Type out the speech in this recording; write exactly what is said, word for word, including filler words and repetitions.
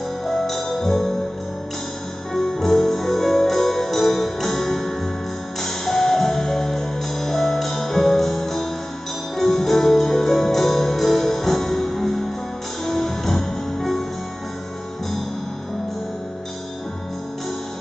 (no speech)